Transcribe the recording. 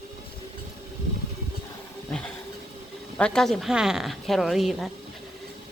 195 แคลอรี่แล้ว